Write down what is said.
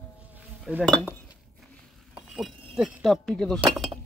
এই দেখেন প্রত্যেকটা পিকে দর্শক।